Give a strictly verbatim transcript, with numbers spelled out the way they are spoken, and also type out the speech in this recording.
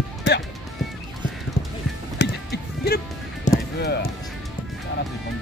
いや、いける。ナイス。さあ、ラストいっぽん。